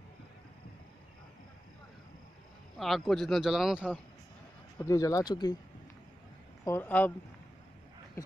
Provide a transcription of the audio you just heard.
आग को जितना जलाना था उतनी जला चुकी और अब।